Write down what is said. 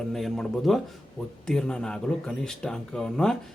ಏನು ಮಾಡ್ಬೋದು? ಉತ್ತೀರ್ಣನಾಗಲು ಕನಿಷ್ಠ ಅಂಕವನ್ನು.